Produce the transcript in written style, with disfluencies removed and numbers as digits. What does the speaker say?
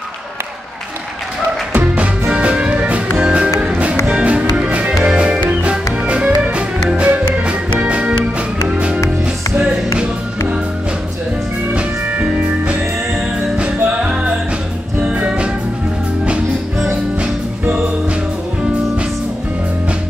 You say you're not from Texas, man, as if I couldn't tell. You think you love your boots on right.